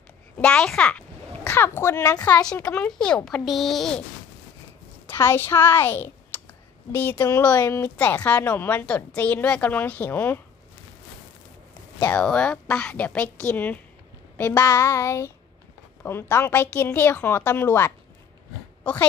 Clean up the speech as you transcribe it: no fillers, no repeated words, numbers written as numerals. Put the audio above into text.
ได้ค่ะ ขอบคุณนะคะ ฉันกำลังหิวพอดี ใช่ใช่ ดีจังเลยมีแจกขนมวันตรุษจีนด้วยกำลังหิว เดี๋ยวไปกิน บ๊ายบาย ผมต้องไปกินที่หอตำรวจ โอเค